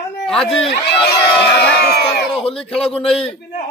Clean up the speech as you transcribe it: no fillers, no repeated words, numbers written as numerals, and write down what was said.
ଆଜି ରାଧାକୃଷ୍ଣଙ୍କର ହୋଲି ଖେଳକୁ ନେଇ।